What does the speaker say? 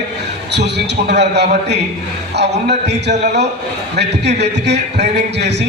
సూచించుకుంటున్నారు. కాబట్టి ఆ ఉన్న టీచర్లలో వెతికి వెతికి ట్రైనింగ్ చేసి.